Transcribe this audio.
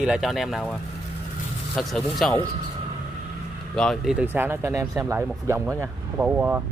Lại cho anh em nào thật sự muốn sở hữu. Rồi đi từ xa nó cho anh em xem lại một vòng nữa nha. Cái bộ.